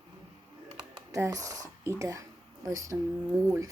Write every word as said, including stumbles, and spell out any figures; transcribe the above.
Teraz idę, bo jestem wolf.